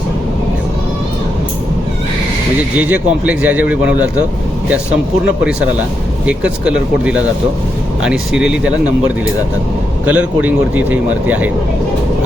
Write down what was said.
म्हणजे जे जे कॉम्प्लेक्स ज्या ज्यावेळी बनवलं जातं, त्या संपूर्ण परिसराला एकच कलर कोड दिला जातो आणि सिरियली त्याला नंबर दिले जातात. कलर कोडिंगवरती इथे इमारती आहेत.